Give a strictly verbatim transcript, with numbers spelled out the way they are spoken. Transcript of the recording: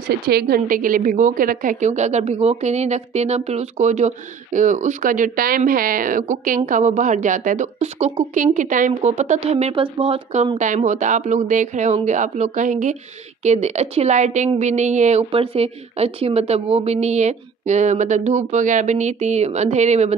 से छः घंटे के लिए भिगो के रखा है, क्योंकि अगर भिगो के नहीं रखते ना फिर उसको जो उसका जो टाइम है कुकिंग का वो बाहर जाता है। तो उसको कुकिंग के टाइम को पता तो है मेरे पास बहुत कम टाइम होता है, आप लोग देख रहे होंगे, आप लोग कहेंगे कि अच्छी लाइटिंग भी नहीं है, ऊपर से अच्छी मतलब वो भी नहीं है, मतलब धूप वगैरह भी नहीं थी, अंधेरे में।